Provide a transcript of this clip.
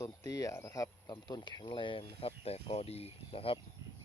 ต้นเตี้ยนะครับลำต้นแข็งแรงนะครับ แต่กอดีนะครับ